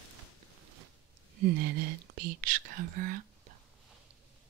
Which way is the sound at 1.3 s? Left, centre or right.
Right.